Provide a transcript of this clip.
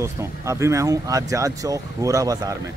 दोस्तों अभी मैं हूँ आज़ाद चौक गोरा बाज़ार में।